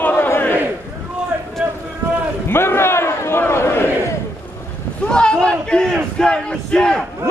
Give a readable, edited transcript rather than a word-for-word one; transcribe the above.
Вмирають вороги! Слава Київській Русі!